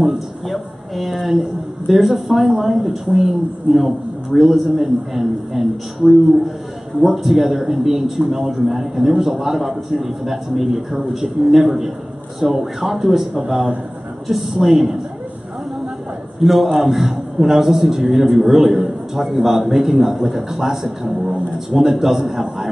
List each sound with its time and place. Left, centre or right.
0.5 s a man's voice: centre
13.4 s speech: right
14.2 s a man's voice: centre
16.3 s a man's voice: centre